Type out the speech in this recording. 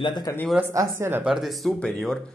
Plantas carnívoras hacia la parte superior.